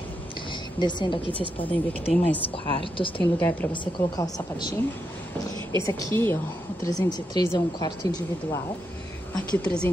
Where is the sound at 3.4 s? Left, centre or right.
Centre.